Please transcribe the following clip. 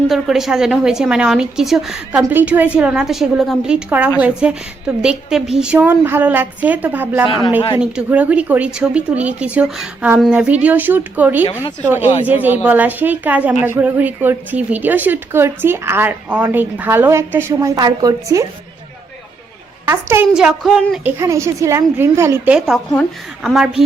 সুন্দর করে সাজানো হয়েছে, মানে অনেক কিছু কমপ্লিট হয়েছিল না, তো সেগুলো কমপ্লিট করা হয়েছে। তো দেখতে ভীষণ ভালো লাগছে। তো ভাবলাম আমরা এখানে একটু ঘোরাঘুরি করি, ছবি তুলি, কিছু ভিডিও শ্যুট করি। তো এই যে যেই বলা সেই কাজ, আমরা ঘোরাঘুরি করছি, ভিডিও শ্যুট করছি আর অনেক ভালো একটা সময় পার করছি। লাস্ট টাইম যখন এখানে এসেছিলাম ড্রিম ভ্যালিতে, তখন আমার